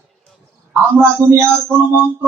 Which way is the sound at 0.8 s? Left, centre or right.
Right.